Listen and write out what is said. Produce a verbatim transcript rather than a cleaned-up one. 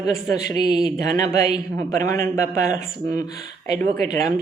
સ્વર્ગસ્થ શ્રી ધાનાભાઈ પરમાનંદ બાપા, એડવોકેટ રામ.